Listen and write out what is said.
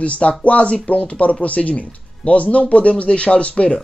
Está quase pronto para o procedimento. Nós não podemos deixá-lo esperando.